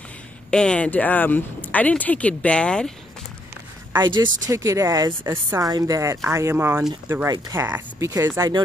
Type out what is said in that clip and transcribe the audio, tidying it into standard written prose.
And I didn't take it bad. I just took it as a sign that I am on the right path, because I know